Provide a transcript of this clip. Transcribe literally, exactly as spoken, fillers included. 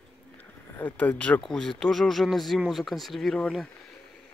Это джакузи тоже уже на зиму законсервировали.